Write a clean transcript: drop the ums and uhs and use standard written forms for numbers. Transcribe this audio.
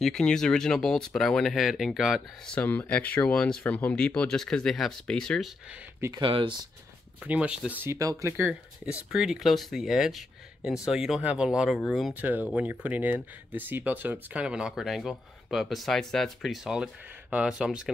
You can use original bolts, but I went ahead and got some extra ones from Home Depot just because they have spacers, because pretty much the seatbelt clicker is pretty close to the edge, and so you don't have a lot of room to when you're putting in the seatbelt, so it's kind of an awkward angle. But besides that, it's pretty solid. So I'm just going